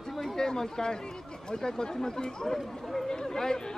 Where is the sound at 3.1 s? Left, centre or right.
Left.